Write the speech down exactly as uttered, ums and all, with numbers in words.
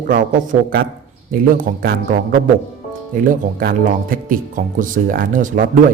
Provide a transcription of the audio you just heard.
เราก็โฟกัสในเรื่องของการลองระบบ ในเรื่องของการลองแท็กติกของกุนซืออาร์เนอร์สล็อตด้วย